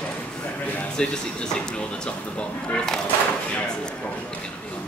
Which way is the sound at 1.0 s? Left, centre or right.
Centre.